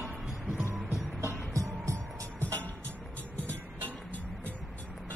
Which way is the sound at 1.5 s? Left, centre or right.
Right.